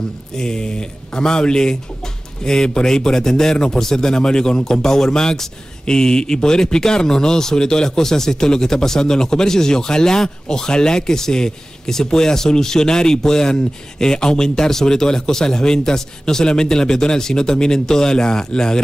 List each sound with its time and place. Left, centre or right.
0.4 s a man's voice: centre